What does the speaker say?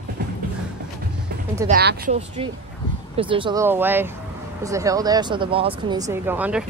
Into the actual street, because there's a little way, there's a hill there, so the balls can easily go under.